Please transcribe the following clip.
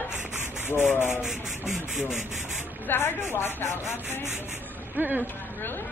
Zora, what are you doing? Was that hard to wash out last night? Mm-mm. Really?